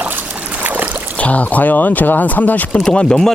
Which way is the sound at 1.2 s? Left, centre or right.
Left.